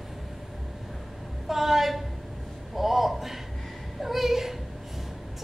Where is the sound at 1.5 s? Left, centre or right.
Centre.